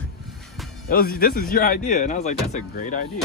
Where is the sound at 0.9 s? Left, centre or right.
Left.